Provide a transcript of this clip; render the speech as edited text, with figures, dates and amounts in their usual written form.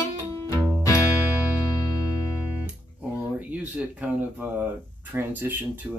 Or use it kind of a transition to